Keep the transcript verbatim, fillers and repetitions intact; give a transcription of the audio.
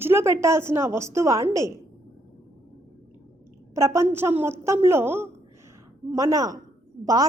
ఫ్రిడ్జ్లో పెట్టాల్సిన వస్తువా అండి? ప్రపంచం మొత్తంలో మన భారత.